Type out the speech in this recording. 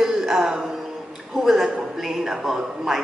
Who will not complain about my